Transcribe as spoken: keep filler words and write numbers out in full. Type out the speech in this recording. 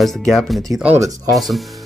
The gap in the teeth, all of it's awesome.